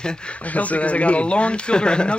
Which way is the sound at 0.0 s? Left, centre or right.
Left.